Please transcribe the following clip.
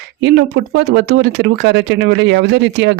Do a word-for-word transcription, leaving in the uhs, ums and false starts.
ಇನ್ನು ಫುಟ್ಪಾತ್ ಒತ್ತುವರಿ ತೆರವು ಕಾರ್ಯಾಚರಣೆ ವೇಳೆ ಯಾವುದೇ ರೀತಿಯ.